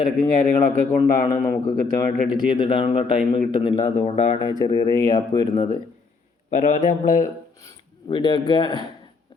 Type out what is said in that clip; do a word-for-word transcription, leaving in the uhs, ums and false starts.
തിരക്കും കാര്യങ്ങളൊക്കെ കൊണ്ടാണ് നമുക്ക് കൃത്യമായിട്ട് എഡിറ്റ് ചെയ്തിടാനുള്ള ടൈം കിട്ടുന്നില്ല. അതുകൊണ്ടാണ് ചെറിയ ചെറിയ ഗ്യാപ്പ് വരുന്നത്. പരമാവധി നമ്മൾ വീഡിയോ ഒക്കെ.